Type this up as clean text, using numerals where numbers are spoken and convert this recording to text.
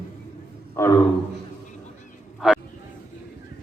আৰু।